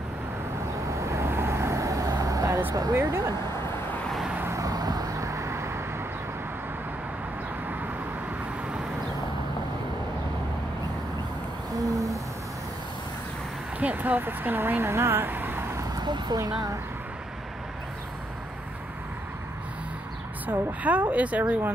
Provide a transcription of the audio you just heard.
That is what we are doing. Can't tell if it's going to rain or not. Hopefully not. So how is everyone